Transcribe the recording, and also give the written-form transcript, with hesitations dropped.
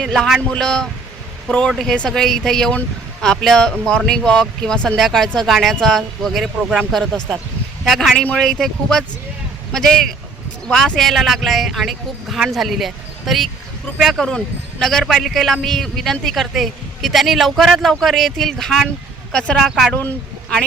लहान मुलं, प्रौढ हे सगळे इथे येऊन आपलं मॉर्निंग वॉक किंवा संध्याकाळचं गाण्याचा वगैरे प्रोग्राम करत असतात. ह्या घाणीमुळे इथे खूपच म्हणजे वास यायला लागला आहे आणि खूप घाण झालेली आहे. तरी कृपया करून नगरपालिकेला मी विनंती करते की त्यांनी लवकरात लवकर येथील घाण कचरा काढून आणि.